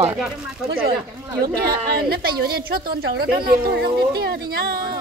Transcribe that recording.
Yuav kiag, neb pais yuav tshuaj tua ntsaum rau nó tuag zoo tiag tiag li nyob.